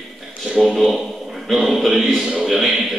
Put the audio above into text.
Secondo il mio punto di vista, ovviamente.